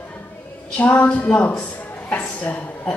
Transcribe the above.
Charred logs fester at